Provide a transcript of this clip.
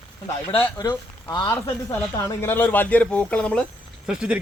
കണ്ടോ, ഇവിടെ ഒരു 6 സെന്റ് സ്ഥലത്താണ് ഇങ്ങനെയുള്ള ഒരു വലിയൊരു പൂക്കൾ നമ്മൾ സൃഷ്ടിച്ചിരിക്കുന്നത്.